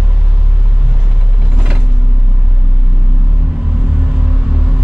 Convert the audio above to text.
(no speech)